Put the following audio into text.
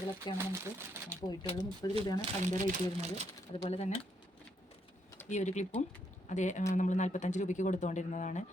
ഇതിലൊക്കെയാണ് നമുക്ക് പോയിട്ടുള്ളൂ. 30 രൂപയാണ് അതിന്റെ റേറ്റ് വരുന്നത്. അതുപോലെ തന്നെ ഈ ഒരു ക്ലിപ്പും അതേ നമ്മൾ 45 രൂപയ്ക്ക് കൊടുത്തുകൊണ്ടിരുന്നതാണ്.